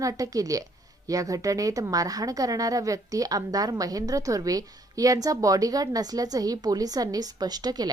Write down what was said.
अटक केली आहे. या घटनेत मारहाण करणारा व्यक्ती आमदार महेंद्र थोरवे यांचा बॉडीगार्ड नसल्याचंही पोलिसांनी स्पष्ट केलंय.